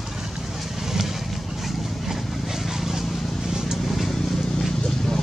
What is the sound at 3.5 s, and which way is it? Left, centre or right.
Vehicle, centre.